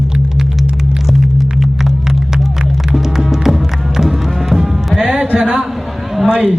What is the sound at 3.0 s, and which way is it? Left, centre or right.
Music, centre.